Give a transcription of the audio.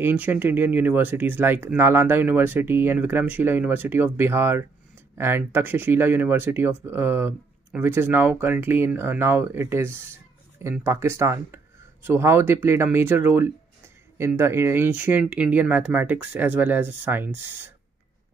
Ancient Indian universities like Nalanda University and Vikramshila University of Bihar and Takshashila University of which is now currently in now it is in Pakistan. So how they played a major role in the ancient Indian mathematics as well as science.